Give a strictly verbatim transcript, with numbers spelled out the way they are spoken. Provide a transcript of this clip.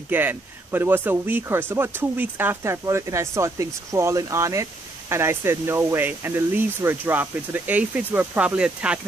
Again. But it was a week or so, about two weeks after I brought it, and I saw things crawling on it, and I said, no way. And the leaves were dropping. So the aphids were probably attacking.